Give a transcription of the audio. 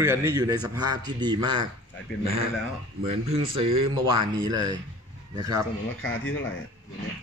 เรือนนี่อยู่ในสภาพที่ดีมาก สายเปลี่ยนใหม่ให้แล้ว เหมือนเพิ่งซื้อเมื่อวานนี้เลยนะครับ สนนราคาที่เท่าไหร่อ่ะเดี๋ยวนี้